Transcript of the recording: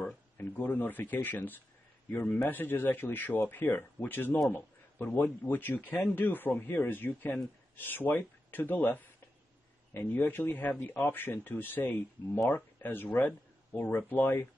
And go to notifications, your messages actually show up here, which is normal. But what you can do from here is you can swipe to the left, and you actually have the option to say mark as read or reply.